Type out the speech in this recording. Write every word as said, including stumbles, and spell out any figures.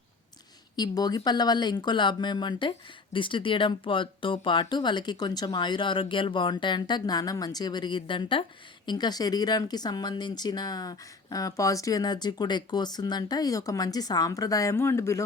ఈ భోగి పళ్ళ వల్ల ఇంకో లాభం ఏమంటే దిష్టి తీయడంతో పాటు వాళ్ళకి కొంచెం ఆయుర ఆరోగ్యాలు బాగుంటాయంట, జ్ఞానం మంచిగా పెరిగిద్దంట, ఇంకా శరీరానికి సంబంధించిన పాజిటివ్ ఎనర్జీ కూడా ఎక్కువ వస్తుందంట. ఇది ఒక మంచి సాంప్రదాయము. And below.